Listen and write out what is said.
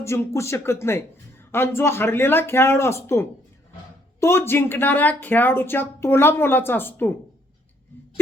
जिंकू शकत नाही आणि जो हरलेला खेळाडू असतो तो जिंकणाऱ्या खेळाडूच्या तोलामोलाचा असतो.